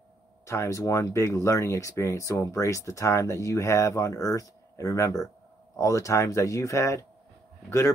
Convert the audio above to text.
Time's one big learning experience, so embrace the time that you have on earth. And remember, all the times that you've had, good or